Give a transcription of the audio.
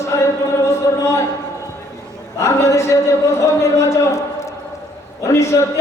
15.5 বছর নয়, বাংলাদেশের যে প্রথম নির্বাচন 1900।